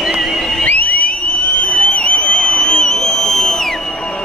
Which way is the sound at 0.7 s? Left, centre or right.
Left.